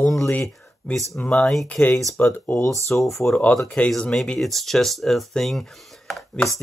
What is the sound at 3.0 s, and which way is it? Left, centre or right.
Speech, centre.